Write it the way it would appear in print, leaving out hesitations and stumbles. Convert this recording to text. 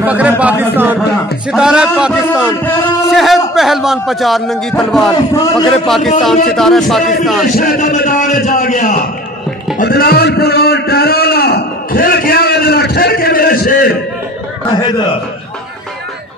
फखरे पाकिस्तान, सितारा पाकिस्तान, शहद पहलवान पचार नंगी तलवार, फखरे पाकिस्तान, सितारा पाकिस्तान। मैदान आ गया अदनान पहलवान टहराला, खेल के आवे जरा, खेल के मेरे शेर।